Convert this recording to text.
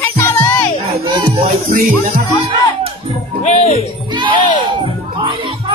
ต่อเลย ได้เลยบอยฟรีนะครับ เฮ้ย